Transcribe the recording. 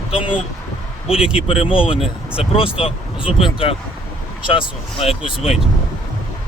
Тому будь-які перемовини — це просто зупинка часу на якусь мить.